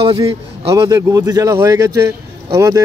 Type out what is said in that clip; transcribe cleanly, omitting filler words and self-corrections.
পাশাপাশি আমাদের গোমতী জেলা হয়ে গেছে। আমাদের।